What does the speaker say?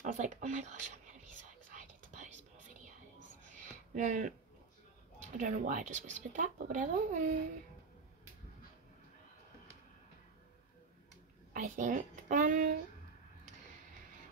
I was like, oh my gosh, I'm gonna be so excited to post more videos. And then, I don't know why I just whispered that, but whatever. I think,